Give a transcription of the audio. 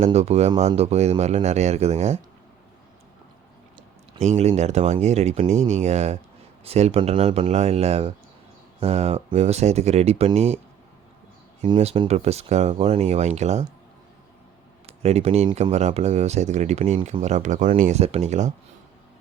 தென்னந்தோப்புக, மாந்தோப்புக இது மாதிரிலாம் நிறையா இருக்குதுங்க. நீங்களும் இந்த இடத்த வாங்கி ரெடி பண்ணி நீங்கள் சேல் பண்ணுறனாலும் பண்ணலாம். இல்லை விவசாயத்துக்கு ரெடி பண்ணி இன்வெஸ்ட்மெண்ட் பர்பஸ்க்காக கூட நீங்கள் வாங்கிக்கலாம். ரெடி பண்ணி இன்கம் வராப்பில், விவசாயத்துக்கு ரெடி பண்ணி இன்கம் வராப்பில் கூட நீங்கள் செட் பண்ணிக்கலாம்.